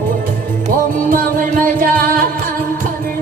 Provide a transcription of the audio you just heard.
원망을 말자 한탄을.